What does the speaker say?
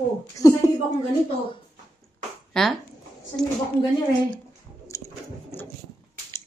Oh, saan yung iba kong ganito? Ha? Saan yung iba kong ganito eh?